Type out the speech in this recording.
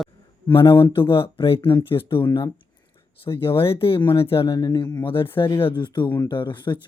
మన వంతుగా ప్రయత్నం చేస్తూ ఉన్నాం. సో ఎవరైతే మన ఛానల్ని మొదటిసారిగా చూస్తూ ఉంటారో, సో.